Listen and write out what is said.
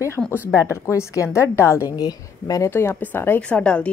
हम उस बैटर को इसके अंदर डाल देंगे। मैंने तो यहाँ पे सारा एक साथ डाल दिया।